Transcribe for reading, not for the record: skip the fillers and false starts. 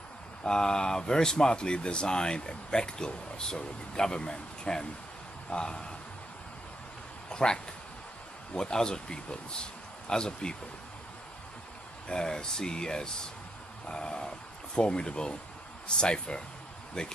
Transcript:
Very smartly designed a backdoor so that the government can crack what other people see as formidable cipher they